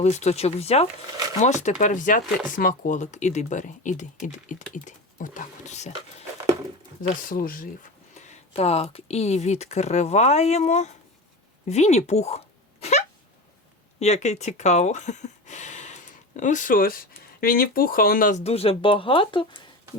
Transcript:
Листочок взяв, можеш тепер взяти смаколик. Іди бери, іди, іди, іди, іди. Отак от все. Заслужив. Так, і відкриваємо. Вінні-Пух. Яке цікаво. Ну що ж, Вінні-Пуха у нас дуже багато.